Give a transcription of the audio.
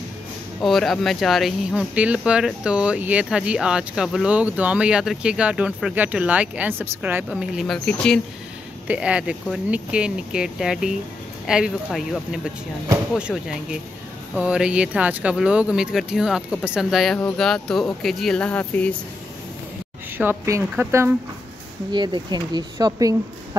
और अब मैं जा रही हूँ टिल पर। तो ये था जी आज का व्लॉग। दुआ में याद रखिएगा। Don't forget to like and subscribe अम्मी हलीमा का किचन। तो ए देखो निक्के निक्के टैडी, ए भी विखाइयो अपने बच्चियों, खुश हो जाएंगे। और ये था आज का व्लॉग, उम्मीद करती हूँ आपको पसंद आया होगा। तो ओके जी, अल्लाह हाफिज़। शॉपिंग ख़त्म। ये देखें जी शॉपिंग।